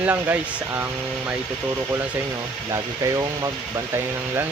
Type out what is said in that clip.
Lang guys, ang maituturo ko lang sa inyo, lagi kayong magbantay ng